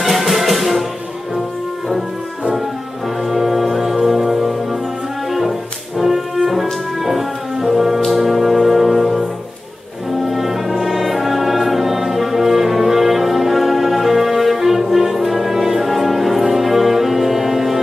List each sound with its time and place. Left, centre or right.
0.0 s music: centre
3.3 s music: centre
5.9 s music: centre
10.2 s music: centre